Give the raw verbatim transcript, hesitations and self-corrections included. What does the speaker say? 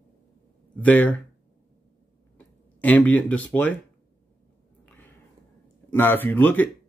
There, ambient display. Now, if you look at